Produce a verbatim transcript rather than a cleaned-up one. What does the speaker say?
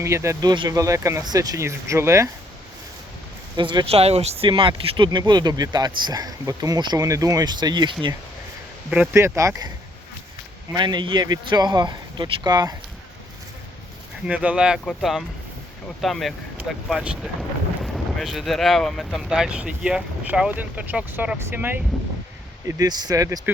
Є де дуже велика насиченість бджоли. Зазвичай ось ці матки ж тут не будуть облітатися, бо тому що вони думають, що це їхні брати, так? У мене є від цього точка недалеко там, отам, як так бачите, між деревами, там далі є ще один точок сорок сімей. І десь, десь пів.